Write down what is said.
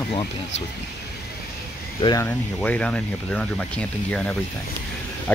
Long pants with me. They're down in here, way down in here, but they're under my camping gear and everything. I